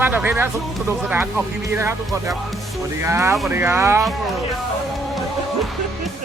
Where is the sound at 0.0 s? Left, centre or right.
Centre.